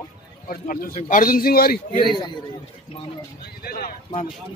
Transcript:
अर्जुन सिंह वारी।